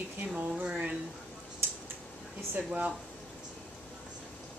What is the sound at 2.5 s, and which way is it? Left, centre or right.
Speech, right.